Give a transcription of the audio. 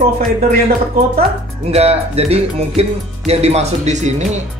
Provider yang dapat kuota? Enggak, jadi mungkin yang dimaksud di sini.